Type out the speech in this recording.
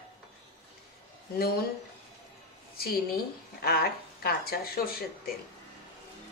নুন, চিনি আর কাঁচা সর্ষের তেল।